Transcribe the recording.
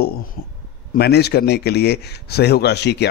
Manage करने के लिए सहयोग राशि की।